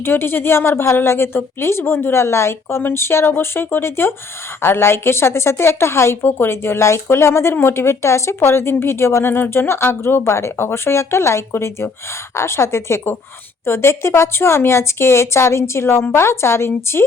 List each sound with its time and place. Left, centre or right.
0.0 s speech: left